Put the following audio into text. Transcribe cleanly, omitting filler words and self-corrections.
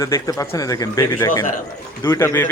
দেখতে পাচ্ছেন, এই দেখেন বেবি, দেখেন দুইটা বেবি।